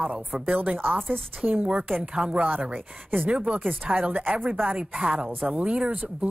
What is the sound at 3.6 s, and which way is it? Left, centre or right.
Speech, right.